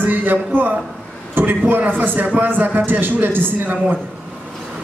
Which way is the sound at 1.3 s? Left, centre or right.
Right.